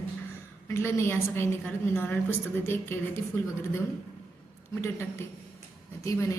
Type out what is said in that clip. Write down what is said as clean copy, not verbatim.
म्हटलं नाही, असं काही नाही करत मी, नॉर्मल पुस्तक देते, एक केक देते, फुल वगैरे देऊन मिटून टाकते. ती म्हणे.